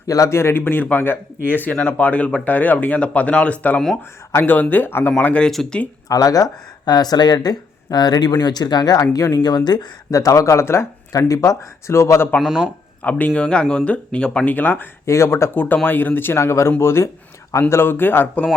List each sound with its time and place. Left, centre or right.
0.1 s a man's voice: left
5.2 s speech: centre
6.1 s speech: left
10.1 s speech: left
11.1 s speech: left
12.4 s speech: centre
13.0 s speech: centre
14.4 s a man's voice: left
15.0 s a man's voice: left